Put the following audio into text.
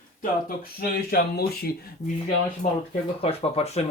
Tato Krzysia musi wziąć malutkiego, chodź popatrzymy.